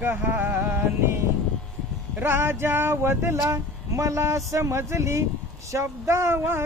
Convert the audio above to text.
कहाणी. राजा वदला, मला समजली शब्दावा.